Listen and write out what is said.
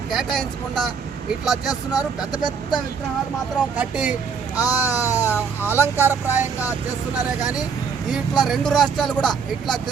కేటాయించకుండా ఇట్లా చేస్తున్నారు. పెద్ద పెద్ద విగ్రహాలు మాత్రం కట్టి అలంకారప్రాయంగా చేస్తున్నారే కానీ ఇట్లా రెండు రాష్ట్రాలు కూడా ఇట్లా.